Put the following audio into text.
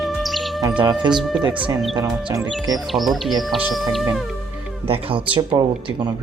আর যারা ফেসবুকে দেখছেন তারা আমার চ্যানেলটিকে ফলো দিয়ে পাশে থাকবেন। দেখা হচ্ছে পরবর্তী কোনো।